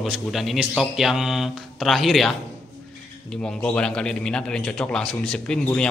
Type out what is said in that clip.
Bosku. Dan ini stok yang terakhir ya. Jadi monggo barangkali ada minat, ada yang cocok langsung di screen burungnya.